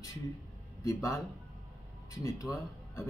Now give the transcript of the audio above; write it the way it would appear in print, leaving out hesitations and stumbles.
Tu déballes, tu nettoies avec.